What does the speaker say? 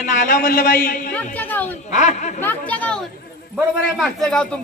आला म्हणलं बाई. मागच्या गावून. हा? मागच्या गावून. बरोबर आहे, मागचं गाव.